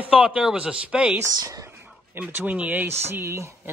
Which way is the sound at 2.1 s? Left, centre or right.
Right.